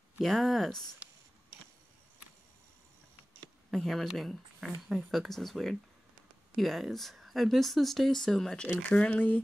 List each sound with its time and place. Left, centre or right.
0.2 s speech: centre
3.7 s speech: centre
8.8 s speech: left